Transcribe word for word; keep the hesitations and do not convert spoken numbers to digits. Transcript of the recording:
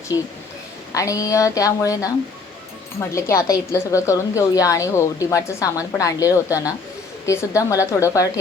आणि त्यामुळे ना म्हटलं की आता इथलं सगळं करून घेऊया. आणि हो, डीमार्टचं सामान पण आणलेलं होतं ना, ते सुद्धा मला थोडंफार.